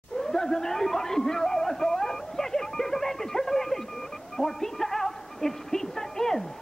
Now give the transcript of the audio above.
Doesn't anybody hear our SOS? Yes, here's a message, here's a message. For pizza out, it's pizza in.